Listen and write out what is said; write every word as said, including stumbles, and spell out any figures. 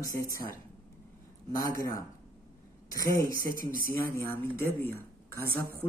მზეც არის. მაგრამ დღე ისეთი მზიანი ამინდებია, გაზაფხული.